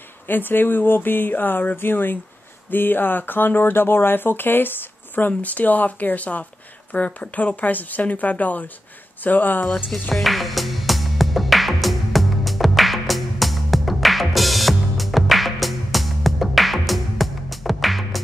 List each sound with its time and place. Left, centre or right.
0.3 s speech: left
10.1 s music: centre